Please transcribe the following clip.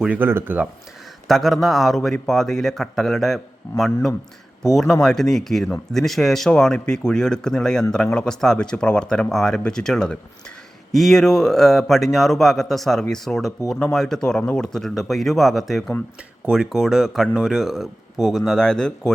കുഴികളെടുക്കുക. തകർന്ന ആറുവരിപ്പാതയിലെ കട്ടകളുടെ മണ്ണും പൂർണ്ണമായിട്ട് നീക്കിയിരുന്നു. ഇതിന് ശേഷമാണ് ഇപ്പോൾ ഈ കുഴിയെടുക്കുന്നുള്ള യന്ത്രങ്ങളൊക്കെ സ്ഥാപിച്ച് പ്രവർത്തനം ആരംഭിച്ചിട്ടുള്ളത്. ഈ ഒരു പടിഞ്ഞാറ് ഭാഗത്തെ സർവീസ് റോഡ് പൂർണ്ണമായിട്ട് തുറന്നു കൊടുത്തിട്ടുണ്ട്. ഇപ്പോൾ ഇരു ഭാഗത്തേക്കും കോഴിക്കോട് കണ്ണൂർ പോകുന്ന, അതായത്.